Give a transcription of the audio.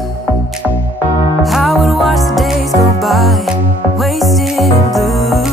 I would watch the days go by, wasted in blue.